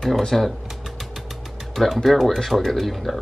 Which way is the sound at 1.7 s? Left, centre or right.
Centre.